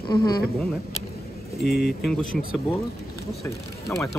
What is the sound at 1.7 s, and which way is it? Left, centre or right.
Speech, left.